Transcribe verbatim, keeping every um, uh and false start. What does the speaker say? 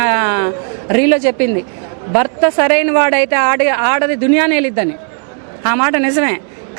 రీలో చెప్పింది, భర్త సరైన వాడైతే ఆడి ఆడది దునియా నేలిద్దని. ఆ మాట నిజమే.